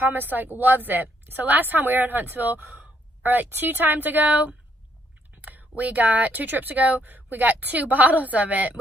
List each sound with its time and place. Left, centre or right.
0.0 s a woman's voice: right